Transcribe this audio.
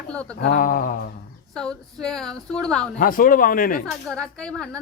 टाकलं होतं घरामध्ये. सूड भावना. हा, सोड भावनेने. जसं घरात काही भांडण.